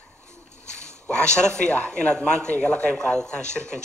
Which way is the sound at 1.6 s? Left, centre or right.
Left.